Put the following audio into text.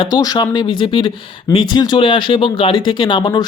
এত সামনে বিজেপির মিছিল চলে আসে এবং গাড়ি থেকে নামানোর।